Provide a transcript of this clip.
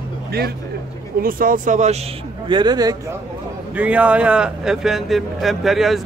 Bir ulusal savaş vererek dünyaya efendim emperyalizm.